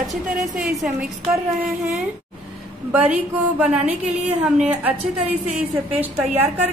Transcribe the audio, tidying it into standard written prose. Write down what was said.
अच्छी तरह से इसे मिक्स कर रहे हैं। बरी को बनाने के लिए हमने अच्छे तरह से इसे पेस्ट तैयार कर।